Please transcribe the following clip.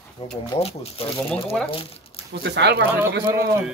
No, bombón, pues. ¿El bombón cómo era? Pues te salva, si comes uno.